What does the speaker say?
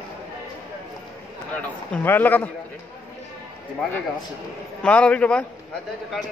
मार लगा था। मारा भी भाई।